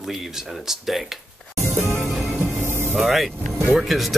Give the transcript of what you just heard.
Leaves and it's dank. All right, work is done.